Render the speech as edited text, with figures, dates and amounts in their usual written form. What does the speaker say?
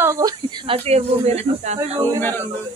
Ako. Ah, sige, boomerang ka. Boomerang.